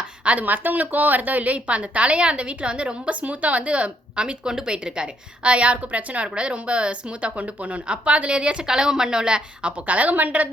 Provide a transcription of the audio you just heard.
அது மற்றவங்களுக்கு கோவம் வருதோ இல்லையோ, இப்போ அந்த தலையை அந்த வீட்டில் வந்து ரொம்ப ஸ்மூத்தாக வந்து அமித் கொண்டு போயிட்டு இருக்காரு. யாருக்கும் பிரச்சனை வரக்கூடாது, ரொம்ப ஸ்மூத்தாக கொண்டு போகணும்னு. அப்போ அதில் எதையாச்சும் கலகம் பண்ணோம்ல, அப்போ கலகம் பண்ணுறது.